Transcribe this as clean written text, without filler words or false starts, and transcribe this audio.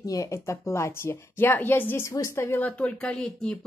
Это платье. Я здесь выставила только летние.